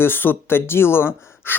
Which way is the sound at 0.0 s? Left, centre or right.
Left.